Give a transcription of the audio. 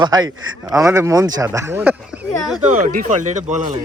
ভাই, আমাদের মন সাদা। এটা তো ডিফল্ট, এটা বলা লাগে।